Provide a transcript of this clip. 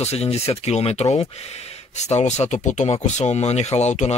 170 km. Stalo sa to potom, ako som nechal auto na